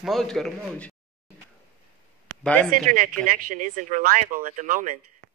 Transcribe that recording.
मौज करो मौज। Bye. This internet connection isn't reliable at the moment.